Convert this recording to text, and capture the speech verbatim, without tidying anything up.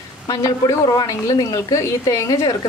മഞ്ഞൾപ്പൊടി കുറവാണെങ്കിൽ നിങ്ങൾക്ക് ഈ തേങ്ങ ചേർക്കുന്ന